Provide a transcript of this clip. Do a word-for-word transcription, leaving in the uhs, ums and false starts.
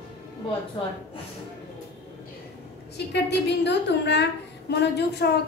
বছর। শিক্ষার্থীবৃন্দ, তোমরা মনোযোগ সহ।